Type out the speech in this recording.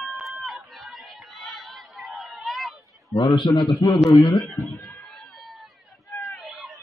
Watterson at the field goal unit.